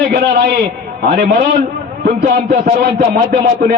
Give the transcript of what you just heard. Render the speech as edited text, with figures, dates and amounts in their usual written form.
घेणं नाही. आणि म्हणून तुमच्या आमच्या सर्वांच्या माध्यमातून.